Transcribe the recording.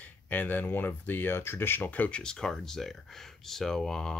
And then one of the traditional coaches cards there. So.